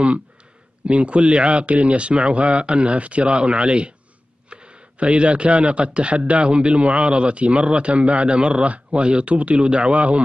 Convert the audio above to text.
من كل عاقل يسمعها أنها افتراء عليه. فإذا كان قد تحداهم بالمعارضة مرة بعد مرة وهي تبطل دعواهم.